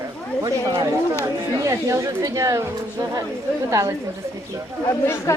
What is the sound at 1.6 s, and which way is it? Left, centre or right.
Speech, right.